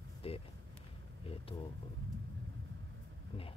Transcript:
で、ね。